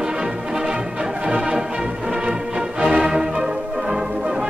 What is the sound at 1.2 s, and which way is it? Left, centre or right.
Music, centre.